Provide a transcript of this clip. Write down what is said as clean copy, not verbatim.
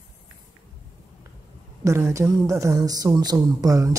តារាអញ្ចឹងខ្ញុំដាក់ថា007។